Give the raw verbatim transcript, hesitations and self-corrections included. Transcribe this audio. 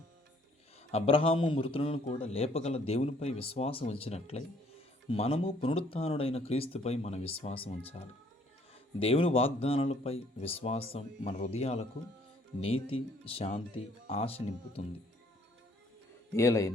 అబ్రహాము మృతులను కూడా లేపగల దేవునిపై విశ్వాసం ఉంచినట్లే మనము పునరుత్థానుడైన క్రీస్తుపై మన విశ్వాసం ఉంచాలి. దేవుని వాగ్దానాలపై విశ్వాసం మన హృదయాలకు నీతి, శాంతి, ఆశ నింపుతుంది. ఏలైనా.